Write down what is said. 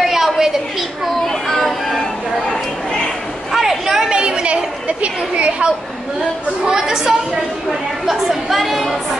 Area where the people, I don't know, maybe when the people who help record the song. Got some buttons.